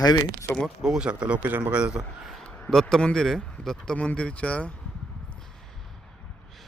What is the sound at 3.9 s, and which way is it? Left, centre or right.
Speech, centre.